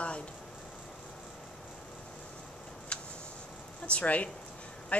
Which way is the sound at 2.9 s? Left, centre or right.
Left.